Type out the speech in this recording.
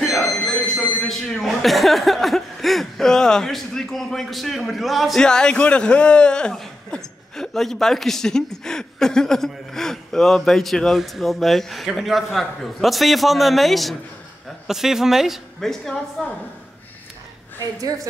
Ja, die leverstoot die is hier, jongen. Ja. De eerste drie kon ik wel incasseren, maar die laatste... Ja, ik hoorde... Laat je buikje zien. Oh, een beetje rood, wat mee. Ik heb het nu hard geraakt op je hoofd. Wat vind je van Mees? Wat vind je van Mees? Mees kan hard staan, hoor. Hij durft.